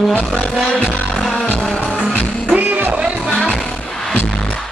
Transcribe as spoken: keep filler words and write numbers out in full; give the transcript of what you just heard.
Rio,